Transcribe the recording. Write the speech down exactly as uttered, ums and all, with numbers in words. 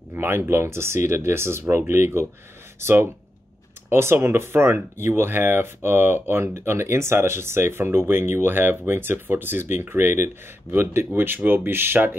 Mind blown to see that this is road legal. So also on the front, you will have, uh, on, on the inside, I should say, from the wing, you will have wingtip vortices being created, which will be shot.